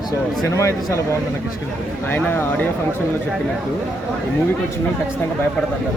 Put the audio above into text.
So cinema అయితే చాలా బాగుంది నాకు కిష్కింధపురి. ఆయన ఆడియో ఫంక్షన్లో చెప్పినట్టు ఈ మూవీకి వచ్చిన వాళ్ళు ఖచ్చితంగా భయపడతారు.